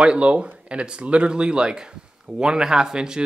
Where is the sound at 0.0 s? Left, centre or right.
Right.